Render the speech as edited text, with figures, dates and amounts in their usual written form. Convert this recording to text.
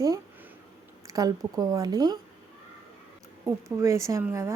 కలుపుకోవాలి. ఉప్పు వేసాం కదా.